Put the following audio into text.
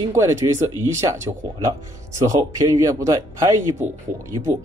精怪的角色一下就火了。此后片约不断，拍一部火一部。